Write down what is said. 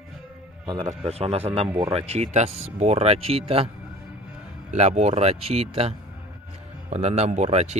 Cuando las personas andan borrachitas, borrachita, la borrachita, cuando andan borrachitas.